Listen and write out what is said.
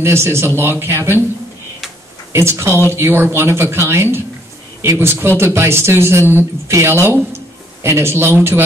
This is a log cabin. It's called You're One of a Kind. It was quilted by Susan Fiello, and it's loaned to